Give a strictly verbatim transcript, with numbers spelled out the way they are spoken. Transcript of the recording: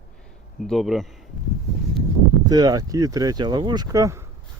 Добре. Так, і третя ловушка.